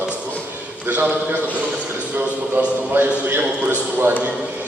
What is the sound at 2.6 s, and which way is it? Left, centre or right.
Speech, right.